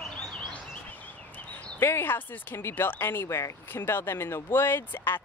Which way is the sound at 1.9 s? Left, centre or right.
Left.